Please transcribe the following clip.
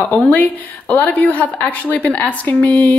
Only. A lot of you have actually been asking me